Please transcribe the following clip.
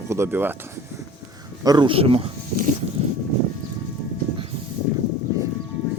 До бювету. Рушимо.